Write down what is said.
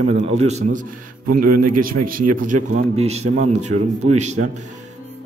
Alıyorsanız bunun önüne geçmek için yapılacak olan bir işlemi anlatıyorum. Bu işlem